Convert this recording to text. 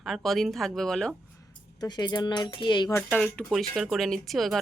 আর কদিন থাকবে বলো? তো সেই জন্য আর কি এই ঘরটাও একটু পরিষ্কার করে নিচ্ছি। ওই ঘর।